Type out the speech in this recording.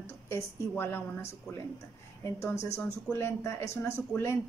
Es igual a una suculenta. Entonces, es una suculenta.